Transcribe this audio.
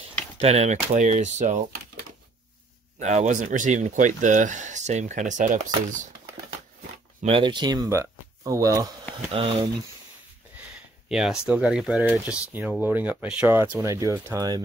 dynamic players, so I wasn't receiving quite the same kind of setups as my other team, but oh well. Yeah, still got to get better at just, you know, loading up my shots when I do have time.